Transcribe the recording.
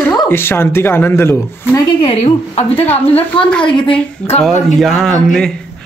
इस शांति का आनंद लो। मैं क्या कह रही हूँ, अभी तक आपने मेरा कान खा लिए थे। और यहाँ हमने।